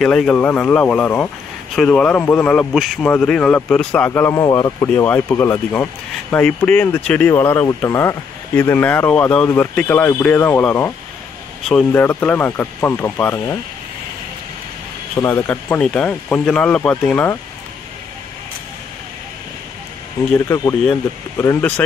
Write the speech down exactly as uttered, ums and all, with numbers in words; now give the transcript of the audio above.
கிளைகள்லாம் நல்லா வளரும். ஸோ இது வளரும் போது நல்லா புஷ் மாதிரி நல்லா பெருசாக அகலமாக வரக்கூடிய வாய்ப்புகள் அதிகம். நான் இப்படியே இந்த செடியை வளர விட்டேன்னா இது நேரோ, அதாவது வெர்டிக்கலாக இப்படியே தான் வளரும். ஸோ இந்த இடத்துல நான் கட் பண்ணுறேன் பாருங்கள். ஸோ நான் இதை கட் பண்ணிட்டேன். கொஞ்ச நாளில் பார்த்தீங்கன்னா இங்கே இருக்கக்கூடிய இந்த ரெண்டு சைடு.